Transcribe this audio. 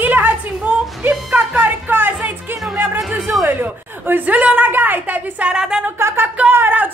Ilha Rá-Tim-Bum e Cocoricó, gente, quem não lembra de Júlio? O Júlio na gaita, bicharada no Cococó.